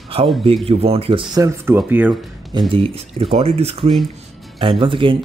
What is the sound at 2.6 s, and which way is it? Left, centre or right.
Speech, right.